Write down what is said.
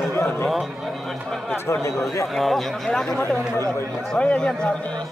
छोडिदिएको हो क्या।